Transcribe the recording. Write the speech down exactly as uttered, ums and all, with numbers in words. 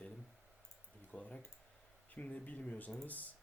İlk olarak. Şimdi bilmiyorsanız.